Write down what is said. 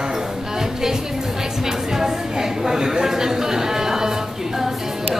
Transfer to expenses. For example,